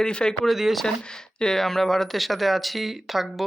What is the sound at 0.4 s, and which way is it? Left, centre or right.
Speech, centre.